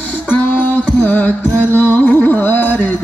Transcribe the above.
مصطفى كالورد.